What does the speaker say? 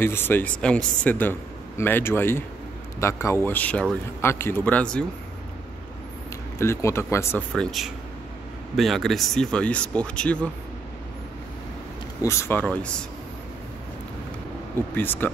Arrizo 6 é um sedã médio aí da Caoa Chery aqui no Brasil. Ele conta com essa frente bem agressiva e esportiva. Os faróis, o pisca